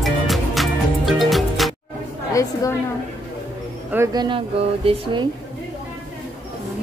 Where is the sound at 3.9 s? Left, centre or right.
Centre.